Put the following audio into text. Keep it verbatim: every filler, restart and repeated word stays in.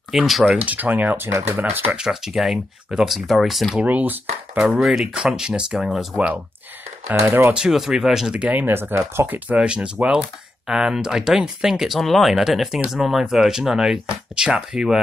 intro to trying out, you know, a bit of an abstract strategy game with obviously very simple rules, but a really crunchiness going on as well. Uh, there are two or three versions of the game. There's like a pocket version as well, and I don't think it's online. I don't know if there's an online version. I know a chap who uh,